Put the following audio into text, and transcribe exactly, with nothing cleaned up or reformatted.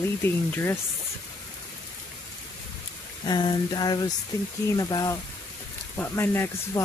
Dangerous. And I was thinking about what my next vlog.